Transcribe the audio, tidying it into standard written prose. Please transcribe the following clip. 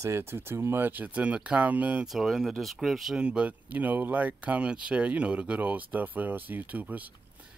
Say it too much. It's in the comments or in the description, but you know, like, comment, share, you know, the good old stuff for us YouTubers.